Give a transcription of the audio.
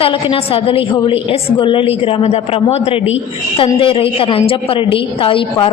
ತಾಲೂಕಿನ ಸಾದಲಿ ಹೋಬಳಿ ಎಸ್ ಗೊಲ್ಲಳ್ಳಿ ಗ್ರಾಮದ ಪ್ರಮೋದ್ ರೆಡ್ಡಿ, ತಂದೆ ರೈತ ನಂಜಪ್ಪ ರೆಡ್ಡಿ, ತಾಯಿ.